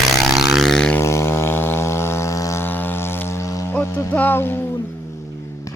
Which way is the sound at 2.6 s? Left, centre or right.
Left.